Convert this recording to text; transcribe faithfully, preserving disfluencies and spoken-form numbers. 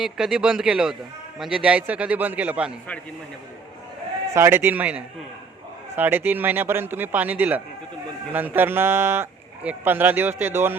कधी बंद केलं होतं? म्हणजे द्यायचं कधी बंद केलं पाणी? साडेतीन महिन्यापूर्वी. साडेतीन महिने. साडेतीन महिन्यापर्यंत तुम्ही पाणी दिलं. तिथून बंद. नंतर ना एक पंधरा दिवस ते दोन.